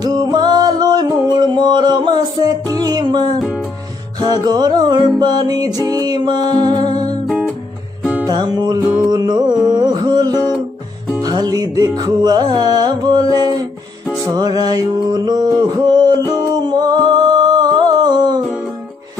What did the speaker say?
তোমালৈ মোৰ মৰম আছে কিমান, সাগৰৰ পানী যিমান। তামোলো নহলো ফালি দেখুৱাবলে, চৰাইও নহলো মই।